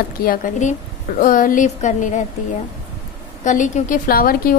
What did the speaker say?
किया करिए, green leaf करनी रहती है कली, क्योंकि फ्लावर की।